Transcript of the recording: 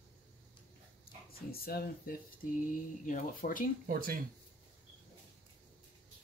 Let's see, 750. You know what, 14? 14.